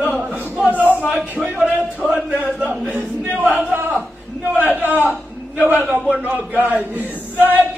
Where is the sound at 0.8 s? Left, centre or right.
Left.